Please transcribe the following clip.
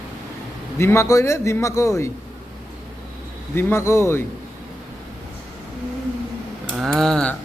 দিম্মা কই রে? দিম্মা কই? দিম্মা কই? হ্যাঁ।